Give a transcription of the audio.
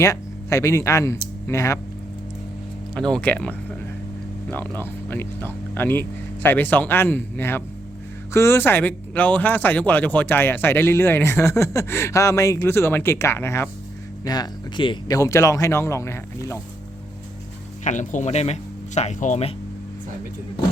เงี้ยใส่ไปหนึ่งอันนะครับ อันโอแกะมา ลองอันนี้ลองอันนี้ใส่ไปสองอันนะครับ คือใส่ไปเราถ้าใส่จนกว่าเราจะพอใจอ่ะใส่ได้เรื่อยๆนะ ถ้าไม่รู้สึกว่ามันเกะกะนะครับ นะฮะโอเคเดี๋ยวผมจะลองให้น้องลองนะฮะอันนี้ลอง หันลำโพงมาได้ไหมสายพอไหม สายไม่ถึง